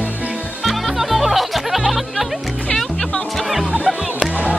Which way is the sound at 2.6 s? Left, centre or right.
Centre.